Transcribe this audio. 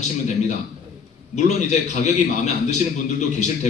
하시면 됩니다. 물론 이제 가격이 마음에 안 드시는 분들도 계실 테고.